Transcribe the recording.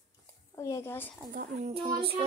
Oh yeah, guys, I got my Nintendo Switch.